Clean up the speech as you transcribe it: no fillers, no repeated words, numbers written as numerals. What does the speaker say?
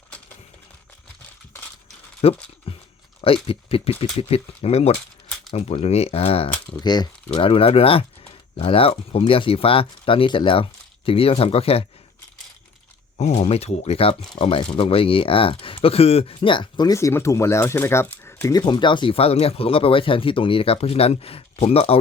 ฮึบ เอ้ยผิดผิดผิดผิดผิดผิดยังไม่หมดต้องผลตรงนี้โอเคดูนะดูนะดูนะ ได้แล้วผมเรียงสีฟ้าตอนนี้เสร็จแล้ว สิ่งที่ต้องทำก็แค่ อ๋อไม่ถูกเลยครับเอาใหม่ผมต้องไว้อย่างนี้ก็คือเนี่ยตรงนี้สีมันถูกหมดแล้วใช่ไหมครับสิ่งที่ผมจะเอาสีฟ้าตรงเนี้ยผมต้องเอาไปไว้แทนที่ตรงนี้นะครับเพราะฉะนั้นผมต้องเอา